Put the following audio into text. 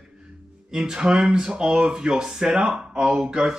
In terms of your setup, I'll go